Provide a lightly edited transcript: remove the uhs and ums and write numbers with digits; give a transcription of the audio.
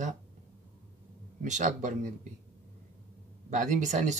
مش أكبر من ال B. بعدين بيسألني.